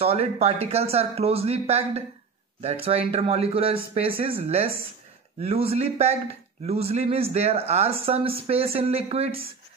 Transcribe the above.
Solid particles are closely packed. That's why intermolecular space is less. Loosely packed. Loosely means there are some space in liquids.